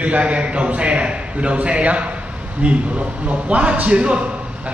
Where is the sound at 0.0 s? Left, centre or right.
Right.